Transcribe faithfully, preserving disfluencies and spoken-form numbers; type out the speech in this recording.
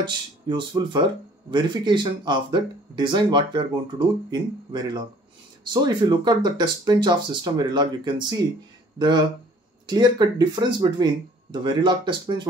Much useful for verification of that design what we are going to do in Verilog. So if you look at the test bench of System Verilog, you can see the clear-cut difference between the Verilog test bench.